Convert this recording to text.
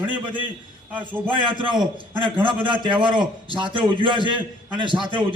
ઘણી બધી શોભાયાત્રાઓ અને ઘણા બધા તહેવારો સાથે ઉજવ્યા છે અને સાથે.